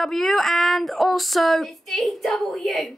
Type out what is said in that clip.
and also... It's DW.